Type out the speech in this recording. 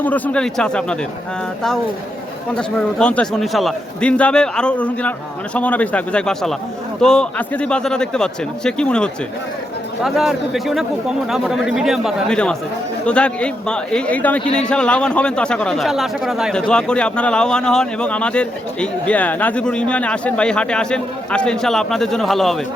রসুন কেনার ইচ্ছা আছে আপনাদের? তাও 50 মনের মতো। 50 মণ ইনশাল্লাহ। দিন যাবে, আরো রসুন কেনার মানে সম্ভাবনা বেশি থাকবে। যাক মাশাআল্লাহ। তো আজকে যে বাজারটা দেখতে পাচ্ছেন সে কি মনে হচ্ছে? বাজার খুব বেশিও না, খুব কমও না, মোটামুটি মিডিয়াম বাজার। মিডিয়াম আছে। তো যাক, এই দামে কিনে ইনশাল্লাহ লাভবান হবেন তো আশা করা যায়। ইনশাআল্লাহ আশা করা যায়। তো দোয়া করি আপনারা লাভবান হন এবং আমাদের এই নাজিরপুর ইউনিয়নে আসেন বা এই হাটে আসেন, আসলে ইনশাল্লাহ আপনাদের জন্য ভালো হবে।